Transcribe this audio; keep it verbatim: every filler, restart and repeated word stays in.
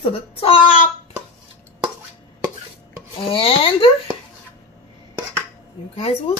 To the top. And you guys will